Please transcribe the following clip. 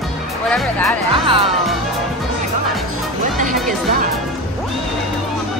Whatever that is. Wow. Oh my gosh. What the heck is that?